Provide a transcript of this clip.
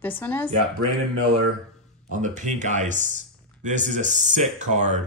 This one is? Yeah, Brandon Miller on the pink ice. This is a sick card.